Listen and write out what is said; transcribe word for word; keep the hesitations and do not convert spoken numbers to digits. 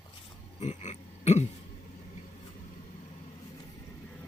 (no speech)